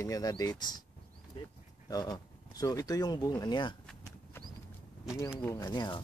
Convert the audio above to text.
Inyo na dates. Oo. So ito yung bunga niya. Yun yung bunga niya. Oh.